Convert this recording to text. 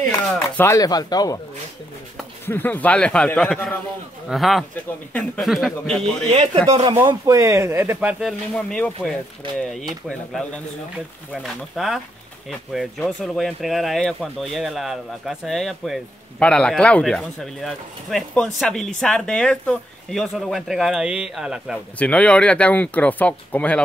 Sal le faltó, vos. Sal le faltó. Don Ramón. Ajá. Estoy comiendo. Y este don Ramón, pues, es de parte del mismo amigo, pues, allí, pues, la Claudia, bueno, no está. Y pues yo solo voy a entregar a ella cuando llegue a la casa de ella, pues. Para la Claudia. Responsabilizar de esto, y yo solo voy a entregar ahí a la Claudia. Si no, yo ahorita te hago un crossover, ¿cómo es el